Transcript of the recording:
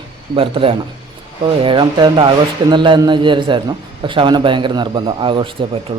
Birthday ആണ്. അപ്പോൾ ഏഴാമത്തെ കൊണ്ട് ആഘോഷിക്കുന്നില്ല എന്ന് വിചാരിച്ചായിരുന്നു. പക്ഷെ അവന് ഭയങ്കര നിർബന്ധം, ആഘോഷിച്ചേ പറ്റുള്ളൂ.